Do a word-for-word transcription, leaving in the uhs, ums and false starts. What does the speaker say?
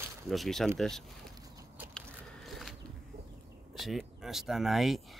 Los guisantes. Sí, están ahí.